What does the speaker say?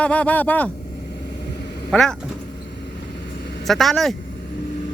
พอพอพอพอ พอแล้ว สตาร์ทเลย